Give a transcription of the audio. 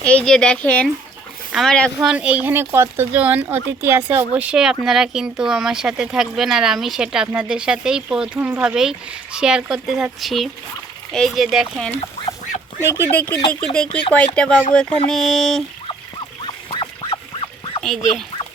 এই যে দেখেন আমার এখন এইখানে কতজন অতিথি আছে, অবশ্যই আপনারা কিন্তু আমার সাথে থাকবেন আর আমি সেটা আপনাদের সাথেই প্রথমভাবেই শেয়ার করতে যাচ্ছি। এই যে দেখেন, দেখি দেখি দেখি দেখি কয়টা বাবু এখানে। এই যে।